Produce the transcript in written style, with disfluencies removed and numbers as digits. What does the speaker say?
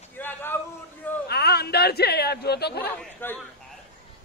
આ અંદર છે યાર, જો તો ખરા.